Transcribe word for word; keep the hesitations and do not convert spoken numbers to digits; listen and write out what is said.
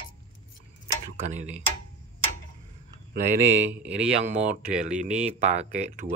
Dudukan ini. Nah ini, ini yang model ini pakai dua.